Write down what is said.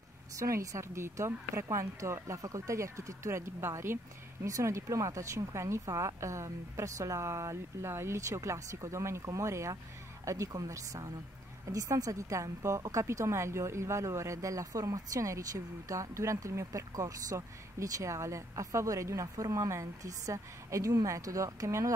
Sono Elisa Ardito, frequento la Facoltà di Architettura di Bari, mi sono diplomata 5 anni fa presso il Liceo Classico Domenico Morea di Conversano. A distanza di tempo ho capito meglio il valore della formazione ricevuta durante il mio percorso liceale a favore di una forma mentis e di un metodo che mi hanno